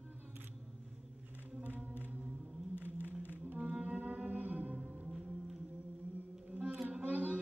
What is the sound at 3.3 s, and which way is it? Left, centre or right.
Music, right.